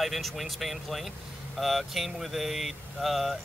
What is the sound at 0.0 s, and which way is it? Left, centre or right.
Speech, centre.